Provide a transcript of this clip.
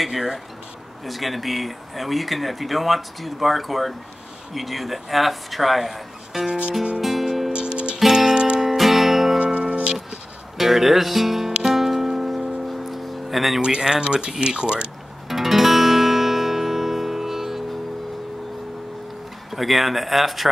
Figure is going to be, and you can, if you don't want to do the bar chord, you do the F triad. There it is. And then we end with the E chord. Again, the F